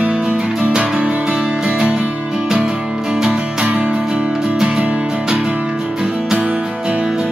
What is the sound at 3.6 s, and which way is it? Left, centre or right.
Music, right.